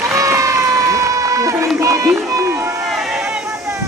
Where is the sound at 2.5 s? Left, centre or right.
Right.